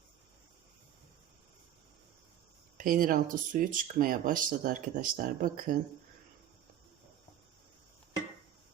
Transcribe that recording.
Peynir altı suyu çıkmaya başladı arkadaşlar. Bakın.